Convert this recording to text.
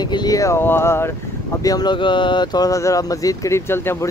के लिए। और अभी हम लोग थोड़ा सा ज़रा मज़ीद करीब चलते हैं।